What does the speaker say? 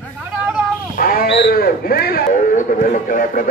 ଆଉ ବହୁତ ଭଲ ଖେଳ।